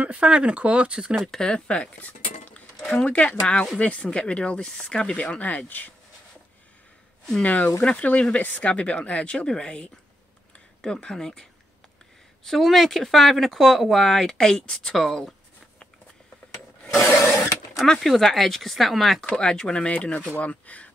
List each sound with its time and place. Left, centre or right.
0.0 s speech: right
1.3 s dishes: centre
2.9 s speech: centre; by 5.9 s left
7.4 s speech: left; by 11.4 s centre
12.4 s speech: centre
17.8 s speech: centre
19.2 s speech: centre
19.9 s speech: left